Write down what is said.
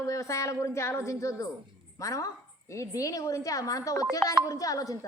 వ్యవసాయాల గురించి ఆలోచించొద్దు. మనం ఈ దీని గురించి, మనతో వచ్చేదాని గురించి ఆలోచించాలి.